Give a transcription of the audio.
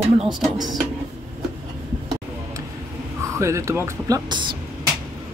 Kommer någonstans. Skedde tillbaks på plats.